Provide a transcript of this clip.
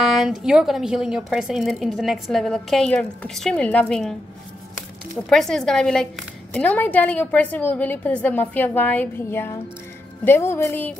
And you're gonna be healing your person into the next level, okay? You're extremely loving. Your person is gonna be like, you know, my darling, your person will really possess the mafia vibe. Yeah, they will really.